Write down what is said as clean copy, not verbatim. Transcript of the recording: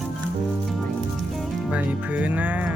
ใบพื้นนะ